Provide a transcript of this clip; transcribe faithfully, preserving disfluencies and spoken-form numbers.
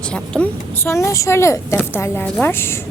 Şey yaptım. Sonra şöyle defterler var.